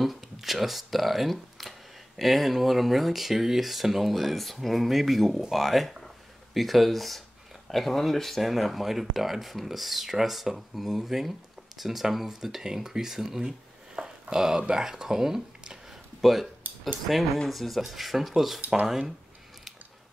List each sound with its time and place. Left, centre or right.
0.0 s speech: centre
16.6 s cutlery: right
17.5 s speech: centre